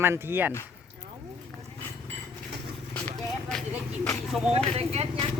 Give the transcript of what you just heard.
มันเทียน แก๊สมันจะได้กินกี่ชั่วโมง ได้แก๊สยัง